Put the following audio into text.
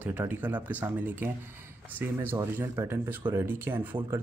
Article आपके सामने लेके आए, same as original pattern पे इसको रेडी किया, अनफोल्ड कर।